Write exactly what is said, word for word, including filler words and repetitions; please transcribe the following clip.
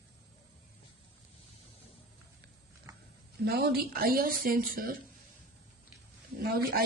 Now the I R sensor, now the